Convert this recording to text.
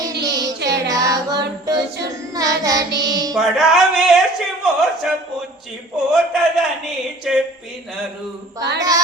చెడగొట్టుచున్నదని. పడవేసి మోసపుచ్చి పోతదని చెప్పినరు. పడ.